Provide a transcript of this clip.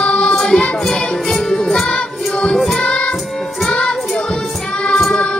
Колядники, нап'ються, нап'ються.